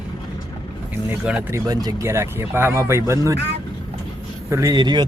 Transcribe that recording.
એમની ગણતરી બંધ જગ્યા રાખીએ. પણ આમાં ભાઈબંધનું જ પેલું એરિયો.